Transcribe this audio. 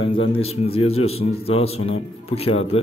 Anne isminizi yazıyorsunuz. Daha sonra bu kağıdı